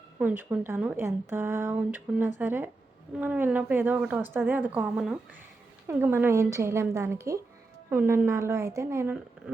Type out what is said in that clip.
ఉంచుకుంటాను. ఎంత ఉంచుకున్నా సరే మనం వెళ్ళినప్పుడు ఏదో ఒకటి వస్తుంది, అది కామను. ఇంక మనం ఏం చేయలేము దానికి. ఉన్నన్నాళ్ళు అయితే నేను.